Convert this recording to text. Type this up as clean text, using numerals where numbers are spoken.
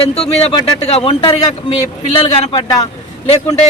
జంతువు మీద పడ్డట్టుగా ఒంటరిగా మీ పిల్లలు కనపడ్డా, లేకుంటే.